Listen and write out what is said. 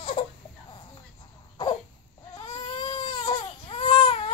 We've got fluids going in. There's also the.